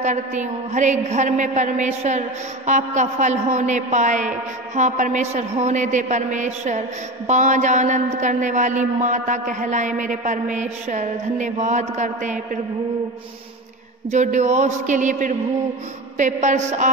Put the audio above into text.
करती हूँ। हर एक घर में परमेश्वर आपका फल होने पाए। हाँ परमेश्वर, होने दे परमेश्वर। बांझ आनंद करने वाली माता कहलाए मेरे परमेश्वर। धन्यवाद करते हैं प्रभु। जो डिवोर्स के लिए प्रभु पेपर्स।